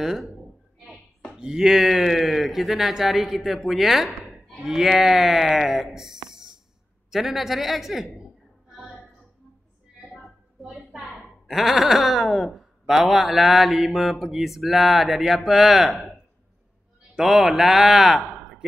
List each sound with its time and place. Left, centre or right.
0.0 s speech: centre
1.3 s speech: centre
10.1 s a sound: centre
11.2 s a man's voice: centre